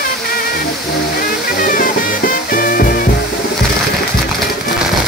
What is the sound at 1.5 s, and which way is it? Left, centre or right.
Music, left.